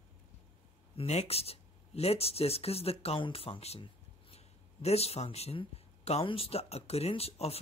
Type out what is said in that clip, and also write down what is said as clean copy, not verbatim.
Next, let's discuss the count function. This function counts the occurrence of